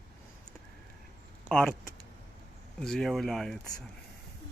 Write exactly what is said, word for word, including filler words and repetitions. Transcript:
Арт з'являється.